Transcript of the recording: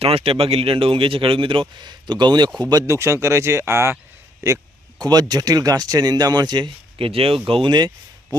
ત્રણ સ્ટેપમાં ગીલી દંડો ઊંઘે છે ખેડૂત મિત્રો. તો ઘઉંને ખૂબ જ નુકસાન કરે છે. આ એક ખૂબ જ જટિલ ઘાસ છે, નિંદામણ છે કે જે ઘઉંને.